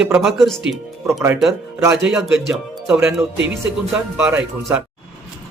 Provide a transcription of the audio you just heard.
Prabhakar steel, proprietor Rajayya Gajjam, 9423591259.